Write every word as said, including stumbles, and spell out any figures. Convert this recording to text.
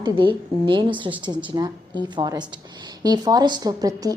అలాంటిదే నేను సృష్టించిన ఈ ఫారెస్ట్. ఈ ఫారెస్ట్లో ప్రతి